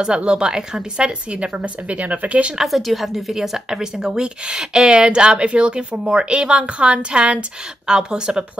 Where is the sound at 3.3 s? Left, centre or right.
Centre.